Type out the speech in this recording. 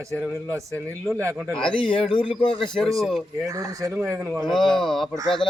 చెరువు నీళ్ళు వస్తే నీళ్ళు లేకుంటే లేదు. అది ఏడూర్లకు ఒక చెరువు. ఏడూరు చెరువు ఏదైనా. అప్పుడు పెద్దలు.